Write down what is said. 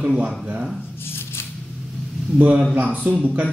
Keluarga berlangsung bukan.